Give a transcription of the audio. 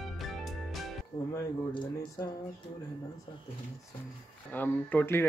Oh my God Ganesha, तू रहना साथ हमेशा। I am totally.